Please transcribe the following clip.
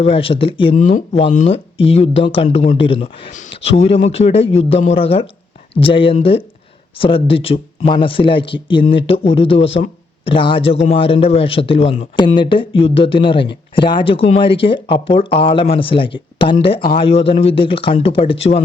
വേഷത്തിൽ എന്നും വന്ന് ഈ യുദ്ധം കണ്ടുകൊണ്ടിരുന്നു. സൂര്യമുഖിയുടെ യുദ്ധമുറകൾ ജയന്ത് ശ്രദ്ധിച്ചു മനസ്സിലാക്കി. എന്നിട്ട് ഒരു ദിവസം രാജകുമാരന്റെ വേഷത്തിൽ വന്നു. എന്നിട്ട് യുദ്ധത്തിനിറങ്ങി. രാജകുമാരിക്ക് അപ്പോൾ ആളെ മനസ്സിലാക്കി. തന്റെ ആയോധന വിദ്യകൾ കണ്ടു പഠിച്ചു.